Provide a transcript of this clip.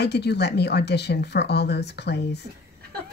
Did you let me audition for all those plays?